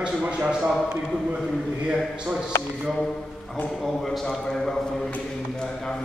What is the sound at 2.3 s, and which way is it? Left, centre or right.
Speech, centre.